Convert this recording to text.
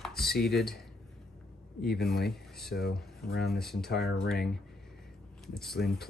Seated evenly, so around this entire ring, it's in